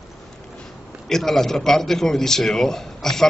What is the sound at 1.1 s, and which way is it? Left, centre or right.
A man's voice, centre.